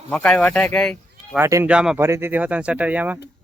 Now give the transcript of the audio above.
મકાઈ વાટાઈ ગઈ, વાટીને જો આમાં ભરી દીધી હોત સટરિયામાં.